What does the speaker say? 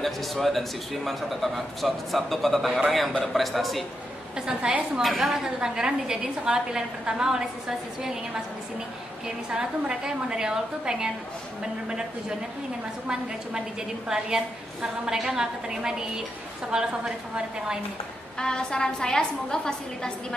Siswa dan siswi MAN 1 Kota Tangerang yang berprestasi. Pesan saya semoga MAN 1 Tangerang dijadiin sekolah pilihan pertama oleh siswa-siswi yang ingin masuk di sini. Kayak misalnya tuh mereka emang dari awal tuh pengen bener-bener tujuannya tuh ingin masuk MAN, gak cuma dijadiin pelarian karena mereka nggak keterima di sekolah favorit-favorit yang lainnya. Saran saya semoga fasilitas di